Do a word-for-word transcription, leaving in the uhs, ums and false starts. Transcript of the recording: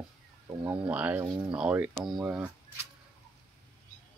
Cùng ông ngoại, ông nội, ông.